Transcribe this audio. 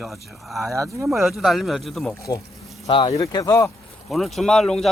여주. 아, 나중에 뭐 여주 달리면 여주도 먹고. 자, 이렇게 해서 오늘 주말 농장.